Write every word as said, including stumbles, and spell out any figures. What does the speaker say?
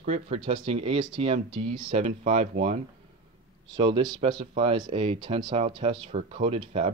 Script for testing A S T M D seven five one. So this specifies a tensile test for coated fabric.